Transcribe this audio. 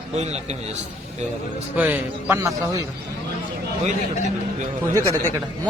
होईल ना कमी जास्त व्यवहार. होय, 50ला होईल का? होईल इकडे तिकडे व्यवहार. हो, इकडे तिकडे.